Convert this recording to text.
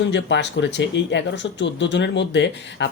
যে পাশ করেছে, এই 1114 জনের মধ্যে।